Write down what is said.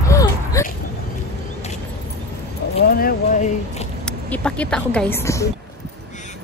Run away. Ipakita ko, guys.